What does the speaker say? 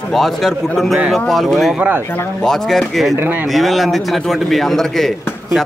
Boss గారు పుట్టినరోజులో పాల్గొని boss గారికి దీవెనలు అందించినటువంటి మీ అందరికీ.